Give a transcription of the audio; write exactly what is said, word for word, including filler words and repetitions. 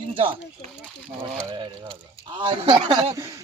যা। আর।